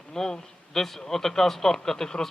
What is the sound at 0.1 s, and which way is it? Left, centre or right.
Speech, centre.